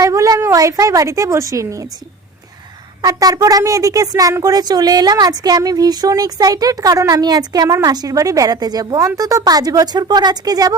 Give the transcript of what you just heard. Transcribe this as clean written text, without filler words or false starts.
বলে আমি ওয়াইফাই বাড়িতে বসিয়ে নিয়েছি। আর তারপর আমি এদিকে স্নান করে চলে এলাম। আজকে আমি ভীষণ এক্সাইটেড, কারণ আমি আজকে আমার মাসির বাড়ি বেড়াতে যাব। অন্তত 5 বছর পর আজকে যাব।